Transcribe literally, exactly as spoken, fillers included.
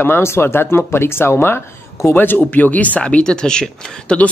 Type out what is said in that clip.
તમામ સ્પર્ધાત્મક પરીક્ષાઓમાં ખૂબ જ ઉપયોગી સાબિત થશે. તો દોસ્તો.